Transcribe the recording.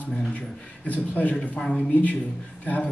Manager. It's a pleasure to finally meet you, to have a